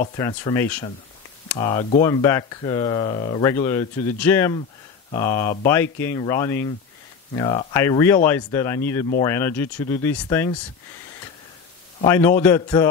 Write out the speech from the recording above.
Transformation. Going back regularly to the gym, biking, running, I realized that I needed more energy to do these things. I know that